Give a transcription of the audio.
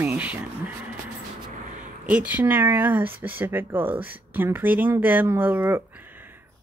Each scenario has specific goals. Completing them will